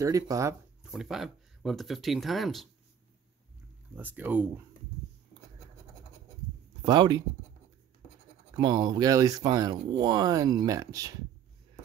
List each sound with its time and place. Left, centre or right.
0.0 s speech: centre
0.9 s speech: centre
3.9 s speech: centre
6.9 s speech: centre
8.5 s speech: centre